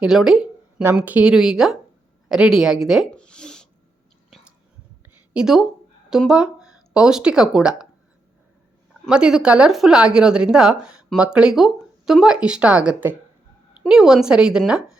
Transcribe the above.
ಇಲ್ಲಿ ನೋಡಿ, ನಮ್ಮ ಖೀರು ಈಗ ರೆಡಿಯಾಗಿದೆ. ಇದು ತುಂಬ ಪೌಷ್ಟಿಕ ಕೂಡ, ಮತ್ತು ಇದು ಕಲರ್ಫುಲ್ ಆಗಿರೋದ್ರಿಂದ ಮಕ್ಕಳಿಗೂ ತುಂಬ ಇಷ್ಟ ಆಗುತ್ತೆ. ನೀವು ಒಂದ್ಸರಿ ಇದನ್ನು.